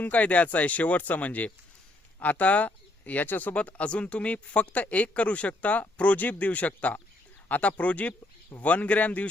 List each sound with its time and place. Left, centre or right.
0.0 s speech: left
3.5 s speech: left